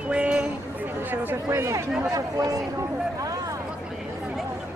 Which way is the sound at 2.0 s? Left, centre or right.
Right.